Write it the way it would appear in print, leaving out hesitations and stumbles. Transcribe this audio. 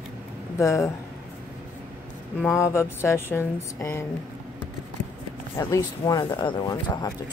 The Mauve Obsessions and at least one of the other ones I'll have to